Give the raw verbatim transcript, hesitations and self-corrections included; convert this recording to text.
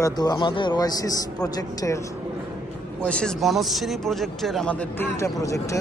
তো আমাদের ওয়াইসিস প্রজেক্টের, ওয়াইসিস বনশ্রী প্রজেক্টের আমাদের তিনটা প্রজেক্টের।